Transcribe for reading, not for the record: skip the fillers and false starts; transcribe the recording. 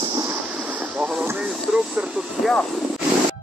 Бо головний інструктор тут я.